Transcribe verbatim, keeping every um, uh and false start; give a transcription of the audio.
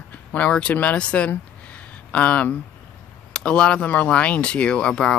When I worked in medicine, um, a lot of them are lying to you about.